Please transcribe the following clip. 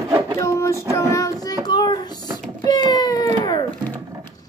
Almost thrown out Ziggler spear.